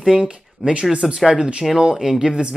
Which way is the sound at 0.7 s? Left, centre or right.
Right.